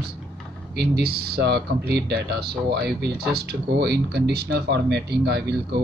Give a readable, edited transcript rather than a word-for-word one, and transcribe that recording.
in this complete data. So I will just go in conditional formatting. I will go